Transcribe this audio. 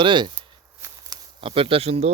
রে আপেলটা সুন্দর।